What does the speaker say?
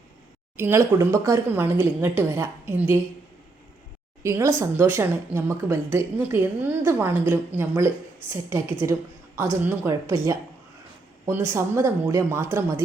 നിങ്ങളെ കുടുംബക്കാർക്കും വേണമെങ്കിൽ ഇങ്ങോട്ട് വരാം. എന്തേ? നിങ്ങളെ സന്തോഷമാണ് ഞമ്മക്ക് വലുത്. നിങ്ങൾക്ക് എന്ത് വേണമെങ്കിലും നമ്മൾ സെറ്റാക്കി തരും, അതൊന്നും കുഴപ്പമില്ല. ഒന്ന് സമ്മതം മൂടിയാൽ മാത്രം മതി.